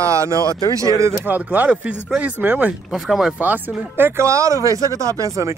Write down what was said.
Ah, não. Até o engenheiro deve ter falado, claro, eu fiz isso pra isso mesmo, pra ficar mais fácil, né? É claro, velho. Sabe o que eu tava pensando aqui?